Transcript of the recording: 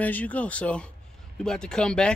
As you go. So we about to come back.